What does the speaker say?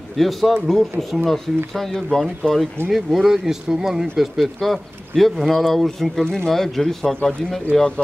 Եվ սա լուրջ ուսումնասիրության եւ բանի կարիք ունի, որը ինձ թվում է նույնպես պետք է եւ հնարավորություն կլինի նաեւ ջրի սակագինը էական։